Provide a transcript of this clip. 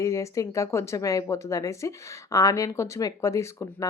చేస్తే ఇంకా కొంచెమే అయిపోతదనేసి ఆనియన్ కొంచెం ఎక్కువ తీసుకుంటున్నాను.